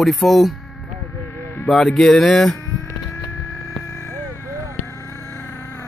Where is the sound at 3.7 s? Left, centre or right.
Left.